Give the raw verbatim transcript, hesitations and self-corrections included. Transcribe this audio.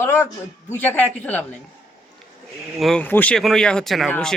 পুষে খায় কিছু লাভ নেই। ও, পুষিয়ে কোনো ইয়া হচ্ছে না। না। পুষিয়ে।